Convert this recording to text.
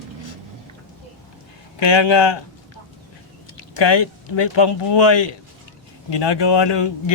Kaya nga, kahit may pangbuhay, ginagawa ng.